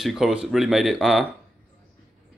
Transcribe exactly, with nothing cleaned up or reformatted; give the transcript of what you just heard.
Two corals that really made it are.